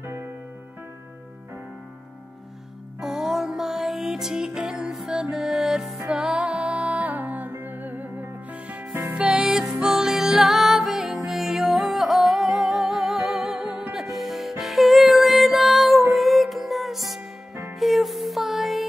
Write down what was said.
Almighty, infinite Father, faithfully loving your own, here in our weakness you find.